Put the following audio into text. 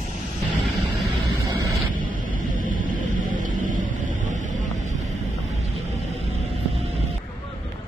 (no speech)